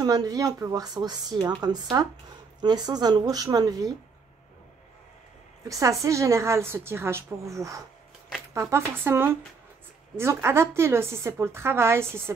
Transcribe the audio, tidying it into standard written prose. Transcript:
Chemin de vie, on peut voir ça aussi, hein, comme ça. Naissance d'un nouveau chemin de vie. Vu que c'est assez général ce tirage pour vous. Pas forcément, disons adaptez-le si c'est pour le travail, si c'est